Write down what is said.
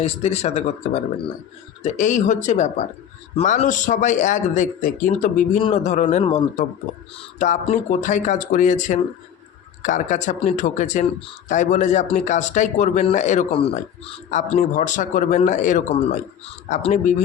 স্ত্রীর সাথে করতে পারবেন না। তো এই হচ্ছে ব্যাপার। মানুষ সবাই এক দেখতে, কিন্তু বিভিন্ন ধরনের মন্তব্য। তো আপনি কোথায় কাজ করিয়েছেন, কার কাছে আপনি ঠকেছেন, তাই বলে যে আপনি কাজটাই করবেন না এরকম নয়, আপনি ভরসা করবেন না এরকম নয়। আপনি বিভিন্ন।